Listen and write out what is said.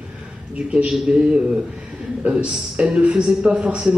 Du KGB. Elle ne faisait pas forcément.